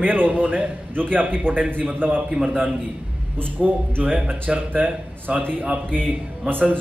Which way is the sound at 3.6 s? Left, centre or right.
Right.